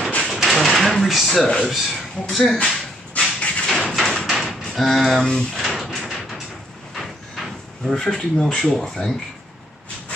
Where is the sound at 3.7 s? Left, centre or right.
Centre.